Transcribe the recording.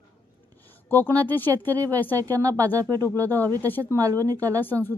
कोकणातील शेतकरी व्यावसायिकांना बाजारपेठ उपलब्ध व्हावी, तसेच मालवणी कला संस्कृती.